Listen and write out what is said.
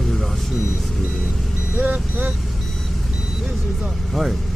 るらしいんですけど。はい。